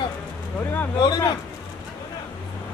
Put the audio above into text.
Gauri ma'am, Gauri ma'am.